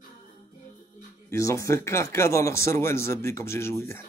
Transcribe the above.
Ils ont fait caca dans leur سروال زبي comme j'ai joué.